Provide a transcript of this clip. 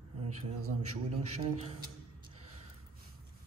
Úgyhogy ez nem is újdonság.